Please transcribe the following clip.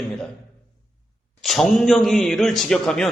정령이를 직역하면.